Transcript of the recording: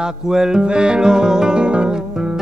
Quel velo.